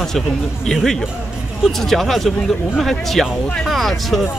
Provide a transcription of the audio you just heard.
车风车也会有，不止脚踏车风车，我们还脚踏车。